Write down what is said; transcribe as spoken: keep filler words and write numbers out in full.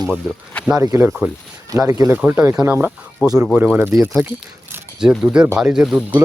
মধ্যে নারিকেলের খোল, নারিকেলের খোলটাও এখানে আমরা প্রচুর পরিমাণে দিয়ে থাকি। যে দুধের ভারী যে দুধগুলো।